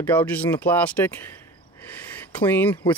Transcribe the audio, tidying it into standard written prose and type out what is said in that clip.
Gouges in the plastic, clean with